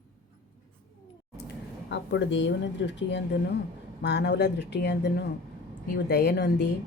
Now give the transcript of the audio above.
అప్పుడు దేవుని దృష్టియందును మానవుల దృష్టియందును నీవు దయనొంది.